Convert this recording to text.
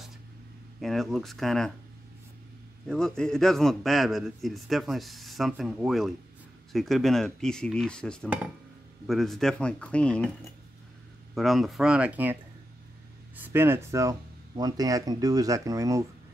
And it looks kind of, it doesn't look bad, but it's definitely something oily. So it could have been a PCV system, but it's definitely clean. But on the front, I can't spin it, so one thing I can do is I can remove.